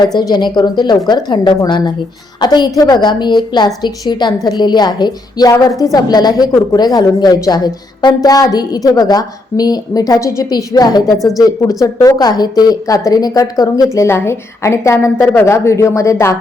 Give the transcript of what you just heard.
जेणेकरून ते लवकर थंड होणार नाही. आता इथे बघा, मी एक प्लास्टिक शीट अंथरलेली आहे, यावरतीच आपल्याला हे कुरकुरे घालून घ्यायचे आहेत. पण त्याआधी इथे बघा, मी मिठाची जी पिशवी आहे त्याचं जे पुढचं टोक आहे ते कात्रीने कट करून घेतलेलं आहे आणि त्यानंतर बघा व्हिडिओमध्ये.